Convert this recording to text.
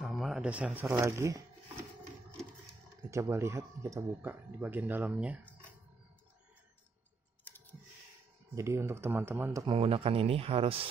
Sama ada sensor lagi. Kita coba lihat, kita buka di bagian dalamnya. Jadi untuk teman-teman untuk menggunakan ini harus